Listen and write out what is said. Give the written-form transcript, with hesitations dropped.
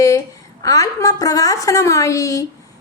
ആത്മപ്രകാശനമായി.